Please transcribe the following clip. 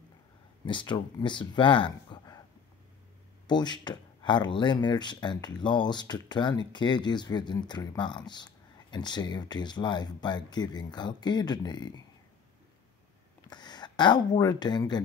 Miss Wang pushed her limits and lost 20 kgs within 3 months and saved his life by giving her kidney. Everything.